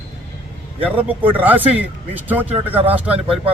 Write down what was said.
ఎర్ర బుక్ ఒకటి రాసి మీ ఇష్టం వచ్చినట్టుగా రాష్ట్రాన్ని పరిపాలన.